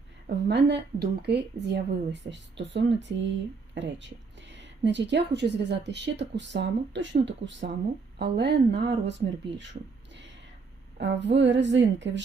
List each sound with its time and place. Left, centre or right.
0.3 s a woman's voice: right
10.9 s a woman's voice: right